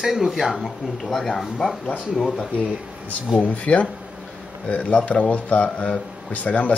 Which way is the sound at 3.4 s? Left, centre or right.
Left.